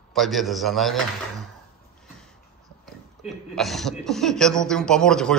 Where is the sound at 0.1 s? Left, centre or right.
Centre.